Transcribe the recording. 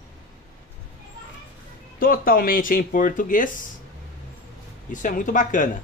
Totalmente em português. Isso é muito bacana.